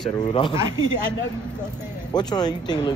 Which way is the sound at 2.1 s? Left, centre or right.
Centre.